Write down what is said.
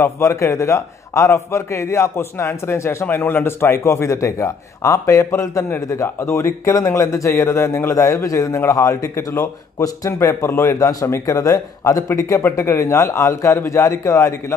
Rough work എഴുതുക. ആ rough work എഴുതി ആ ക്വസ്റ്റ്യൻ ആൻസർ ചെയ്തതിന് ശേഷം അതിന് രണ്ട് സ്ട്രൈക്ക് ഓഫ് ചെയ്തിട്ടേക്കുക. ആ പേപ്പറിൽ തന്നെ എഴുതുക. അത് ഒരിക്കലും നിങ്ങൾ എന്ത് ചെയ്യരുത്, നിങ്ങൾ ദയവ് ചെയ്ത് നിങ്ങളുടെ ഹാൾ ടിക്കറ്റിലോ ക്വസ്റ്റ്യൻ പേപ്പറിലോ എഴുതാൻ ശ്രമിക്കരുത്. അത് പിടിക്കപ്പെട്ട് കഴിഞ്ഞാൽ ആൾക്കാർ വിചാരിക്കാതായിരിക്കില്ല.